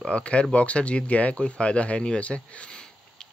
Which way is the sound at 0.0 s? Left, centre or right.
Centre.